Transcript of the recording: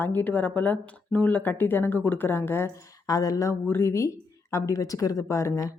வாங்கிட்டு வரப்போல்லாம் நூலில் கட்டி தானங்க கொடுக்குறாங்க. அதெல்லாம் உருவி அப்படி வச்சுக்கிறது பாருங்கள்.